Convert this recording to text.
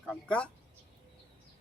का?